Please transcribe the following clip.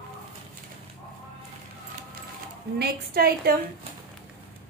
Next item.